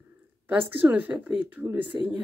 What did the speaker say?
Parce que je ne fais pas et tout, le Seigneur.